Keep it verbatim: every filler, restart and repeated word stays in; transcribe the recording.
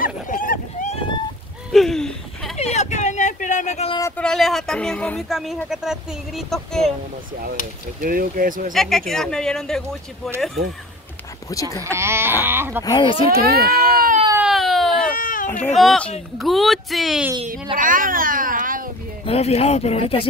Y yo que venía a inspirarme con la naturaleza también con mi camisa que trae tigritos que... No, demasiado. Yo digo que eso es. Es que quizás me vieron de Gucci por eso. ¿Vos? Ah, puchica. Ah, a decir que diga. Oh, Gucci. Gucci. Prada. No me había fijado, pero ahorita sí.